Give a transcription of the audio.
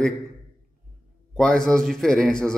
Quais as diferenças.